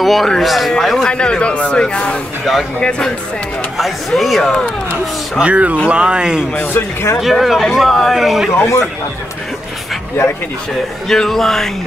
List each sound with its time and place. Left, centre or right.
0.0 s a man's voice: centre
3.7 s speech: centre
5.4 s speech: centre
6.5 s a man's voice: left
7.2 s speech: centre
11.1 s speech: centre